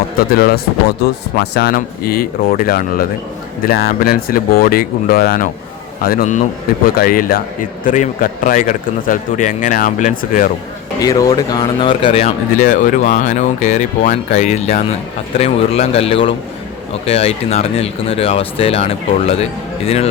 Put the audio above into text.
മൊത്തത്തിലുള്ള പൊതു ശ്മശാനം ഈ റോഡിലാണുള്ളത്. ഇതിൽ ആംബുലൻസിൽ ബോഡി കൊണ്ടുവരാനോ അതിനൊന്നും ഇപ്പോൾ കഴിയില്ല. ഇത്രയും കട്ടറായി കിടക്കുന്ന സ്ഥലത്തൂടി എങ്ങനെ ആംബുലൻസ് കയറും? ഈ റോഡ് കാണുന്നവർക്കറിയാം ഇതിൽ ഒരു വാഹനവും കയറി പോകാൻ കഴിയില്ല എന്ന്. അത്രയും ഉരുളൻ കല്ലുകളും ഒക്കെ ആയിട്ട് നിറഞ്ഞു നിൽക്കുന്ന ഒരു അവസ്ഥയിലാണ് ഇപ്പോൾ ഉള്ളത്. ഇതിനുള്ള.